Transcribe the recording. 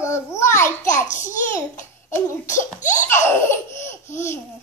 Like that's you, and you can eat it.